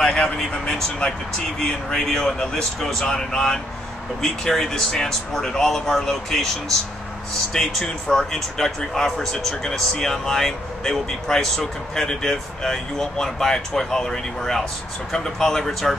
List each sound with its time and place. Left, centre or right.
0.0 s speech: centre
7.5 s speech: centre